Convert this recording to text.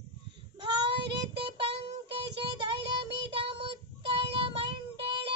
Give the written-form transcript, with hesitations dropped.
Bharata पङ्कजदलमिदमुत्कलमण्डल।